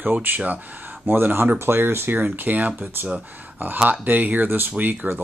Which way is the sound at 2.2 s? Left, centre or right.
Right.